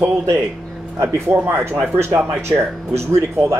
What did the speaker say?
Cold day before March when I first got my chair. It was really cold.